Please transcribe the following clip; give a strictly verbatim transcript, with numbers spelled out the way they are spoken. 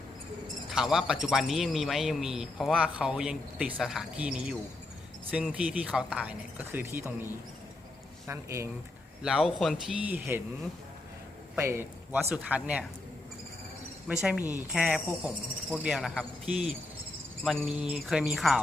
ถามว่าปัจจุบันนี้ยังมีไหมยังมี เพราะว่าเขายังติดสถานที่นี้อยู่ ซึ่งที่ที่เขาตายเนี่ยก็คือที่ตรงนี้ นั่นเอง แล้วคนที่เห็นเปรตวัดสุทัศน์เนี่ย ไม่ใช่มีแค่พวกผมพวกเดียวนะครับ ที่มันมีเคยมีข่าว